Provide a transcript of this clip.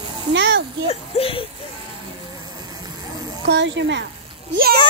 No, get. Close your mouth. Yeah!